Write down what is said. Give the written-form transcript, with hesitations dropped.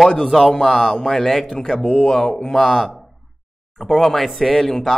Pode usar uma Electrum que é boa, a prova Mycelium, tá?